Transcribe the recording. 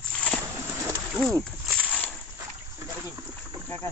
Lagi.